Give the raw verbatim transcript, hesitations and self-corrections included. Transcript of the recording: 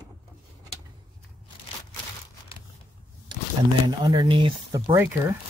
And then underneath the breaker,